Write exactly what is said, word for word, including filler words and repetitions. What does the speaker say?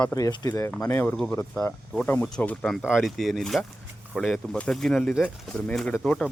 ಗಾತ್ರ ಎಷ್ಟಿದೆ, ಮನೆಯವರೆಗೂ ಬರುತ್ತಾ, ತೋಟ ಮುಚ್ಚೋಗುತ್ತಾ ಅಂತ ಆ ರೀತಿ ಏನಿಲ್ಲ. ಹೊಳೆಯ ತುಂಬ ತಗ್ಗಿನಲ್ಲಿದೆ, ಅದರ ಮೇಲ್ಗಡೆ ತೋಟ.